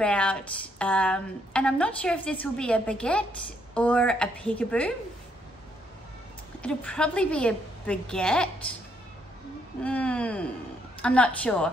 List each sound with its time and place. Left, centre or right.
0.0 s a woman's voice: centre
6.6 s a woman's voice: centre
9.8 s a woman's voice: centre